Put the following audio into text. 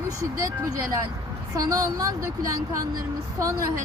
Bu şiddet bu celal. Sana olmaz dökülen kanlarımız sonra.